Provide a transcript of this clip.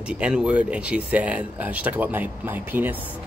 The N-word, and she said, she talked about my penis.